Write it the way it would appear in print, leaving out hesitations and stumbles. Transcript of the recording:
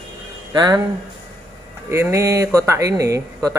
Dan ini kotak